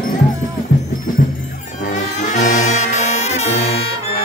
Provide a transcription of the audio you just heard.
(no speech)